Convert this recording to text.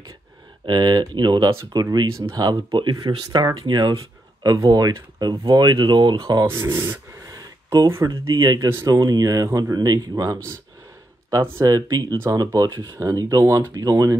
You know, that's a good reason to have it. But if you're starting out, avoid at all costs. Go for the Agostoni 180 grams. That's beetles on a budget, and you don't want to be going